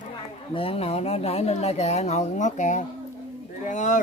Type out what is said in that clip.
Nè nào nó nãy lên đây kìa, ngồi ngót kìa. Đi đang ơi.